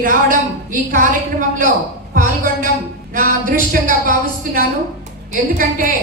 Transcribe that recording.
రావడం, ఈ కార్యక్రమంలో పాల్గొనడం నా అదృష్టంగా భావిస్తున్నాను. ఎందుకంటే